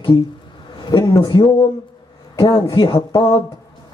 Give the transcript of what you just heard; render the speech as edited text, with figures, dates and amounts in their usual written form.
إنه في يوم كان في حطاب.